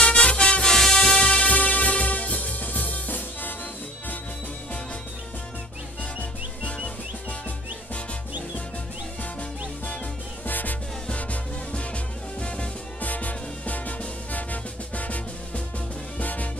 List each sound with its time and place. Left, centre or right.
0.0 s music: left
0.9 s music: left
10.4 s music: left
12.4 s music: left
13.0 s music: left